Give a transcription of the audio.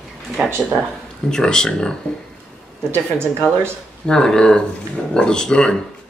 I got you the... Interesting, though. The difference in colors? No, what it's doing.